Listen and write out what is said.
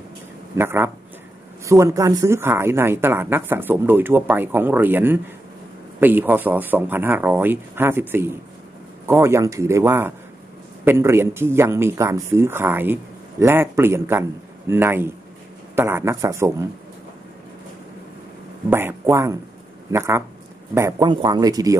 นะครับ ส่วนการซื้อขายในตลาดนักสะสมโดยทั่วไปของเหรียญ ปีพ.ศ. 2554 ก็ยังถือได้ว่า เป็นเหรียญที่ยังมีการซื้อขายแลกเปลี่ยนกันใน ตลาดนักสะสม แบบกว้าง นะครับแบบกว้างขวางเลยทีเดียว